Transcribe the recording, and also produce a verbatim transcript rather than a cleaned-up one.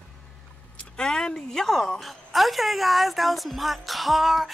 And y'all. Okay guys, that was my car.